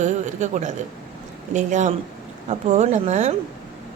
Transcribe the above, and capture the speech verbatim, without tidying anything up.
இருக்கக்கூடாது இல்லைங்களா? அப்போது நம்ம.